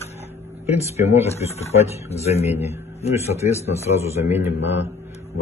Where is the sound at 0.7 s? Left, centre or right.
Left.